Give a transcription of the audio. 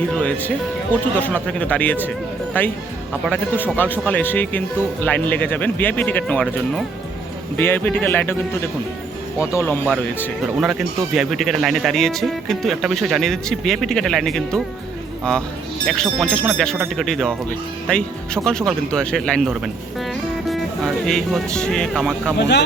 রয়েছে, প্রচুর দর্শনার্থী কিন্তু দাঁড়িয়েছে। তাই আপনারা কিন্তু সকাল সকাল এসেই কিন্তু লাইন লেগে যাবেন ভিআইপি টিকিট নেওয়ার জন্য। ভিআইপি টিকিট লাইনটাও কিন্তু দেখুন কত লম্বা রয়েছে। ওনারা কিন্তু ভিআইপি টিকিটের লাইনে দাঁড়িয়েছে। কিন্তু একটা বিষয় জানিয়ে দিচ্ছি, ভিআইপি টিকিটের লাইনে কিন্তু 150 মানে 150টা টিকিটই দেওয়া হবে। তাই সকাল সকাল কিন্তু এসে লাইন ধরবেন। আর এই হচ্ছে কামাখ্যা মন্দির।